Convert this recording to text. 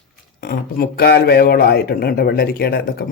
അപ്പം മുക്കാൽ വേവോളം ആയിട്ടുണ്ട് കേട്ടോ വെള്ളരിക്കയുടെ ഇതൊക്കെ.